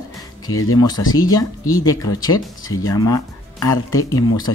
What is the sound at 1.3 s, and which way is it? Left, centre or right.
Speech, centre.